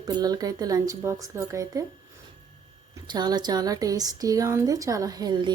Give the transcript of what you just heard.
పిల్లలకైతే లంచ్ బాక్స్లోకి అయితే చాలా చాలా టేస్టీగా ఉంది, చాలా హెల్దీ.